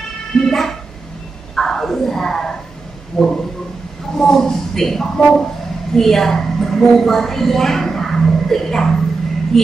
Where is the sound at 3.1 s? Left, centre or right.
Centre.